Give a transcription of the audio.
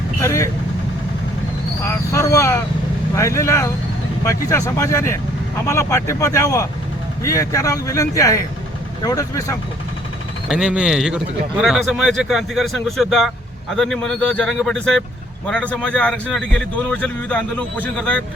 तरी सर्व राहिलेल्या बाकीच्या समाजाने आम्हाला पाठिंबा द्यावा ही त्यांना विनंती आहे, एवढंच मी सांगतो. नाही, मी हे करतो की. मराठा समाजाचे क्रांतिकारी संघर्ष योद्धा आदरणीय मनोज जरांगे पाटील साहेब मराठा समाजाच्या आरक्षणासाठी गेली 2 वर्ष विविध आंदोलन, उपोषण करत आहेत.